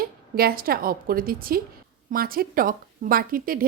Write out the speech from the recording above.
গ্যাসটা অফ করে দিচ্ছি। মাছের টক বাটিতে।